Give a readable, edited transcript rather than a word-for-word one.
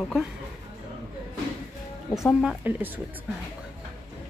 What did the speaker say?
هكا وفما الأسود. هكا.